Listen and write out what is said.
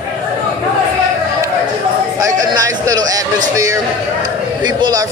Like a nice little atmosphere. People are